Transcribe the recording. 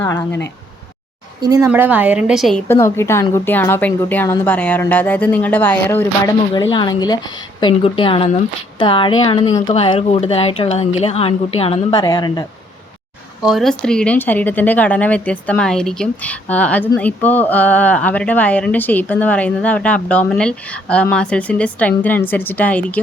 അങ്ങനെ. ഇനി നമ്മുടെ വയറിൻ്റെ ഷേപ്പ് നോക്കിയിട്ട് ആൺകുട്ടിയാണോ പെൺകുട്ടിയാണോ എന്ന് പറയാറുണ്ട്. അതായത് നിങ്ങളുടെ വയറ് ഒരുപാട് മുകളിലാണെങ്കിൽ പെൺകുട്ടിയാണെന്നും താഴെയാണ് നിങ്ങൾക്ക് വയറ് കൂടുതലായിട്ടുള്ളതെങ്കിൽ ആൺകുട്ടിയാണെന്നും പറയാറുണ്ട്. ഓരോ സ്ത്രീയുടെയും ശരീരത്തിൻ്റെ ഘടന വ്യത്യസ്തമായിരിക്കും. അത് ഇപ്പോൾ അവരുടെ വയറിൻ്റെ ഷേപ്പ് എന്ന് പറയുന്നത് അവരുടെ അബ്ഡോമിനൽ മസിൽസിൻ്റെ സ്ട്രെങ്തിനനുസരിച്ചിട്ടായിരിക്കും.